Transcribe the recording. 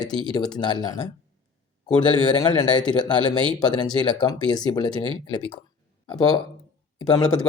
2024-നാണ്. കൂടുതൽ വിവരങ്ങൾ 2024 മെയ് 15 ലക്കം PSC ബുള്ളറ്റിനിൽ ലഭിക്കും. അപ്പോൾ ഇപ്പോൾ നമ്മൾ.